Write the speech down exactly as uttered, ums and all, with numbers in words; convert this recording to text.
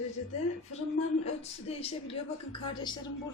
Derecede fırınların ölçüsü değişebiliyor. Bakın kardeşlerim burada.